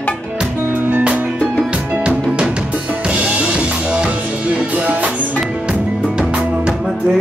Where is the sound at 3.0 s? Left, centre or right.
Right.